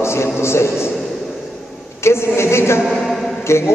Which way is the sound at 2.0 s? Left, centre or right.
Left.